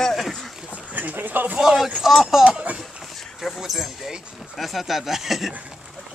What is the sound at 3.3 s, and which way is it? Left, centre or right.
Speech, centre.